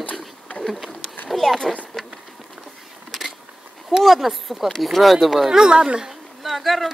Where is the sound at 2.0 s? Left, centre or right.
Centre.